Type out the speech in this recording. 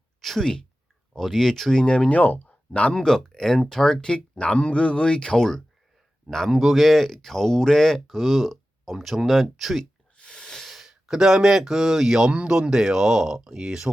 추위. 어디에 추위냐면요. 남극, Antarctic, 남극의 겨울. 남극의 겨울의 그 엄청난 추위. 그 다음에 그 염도인데요. 이